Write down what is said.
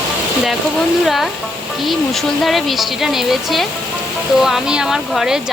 দেখো বন্ধুরা, কি মুষলধারে বৃষ্টিটা নেমেছে। তো আমি আমার ঘরের।